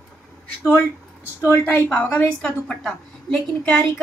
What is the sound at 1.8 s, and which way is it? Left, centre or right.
Speech, left.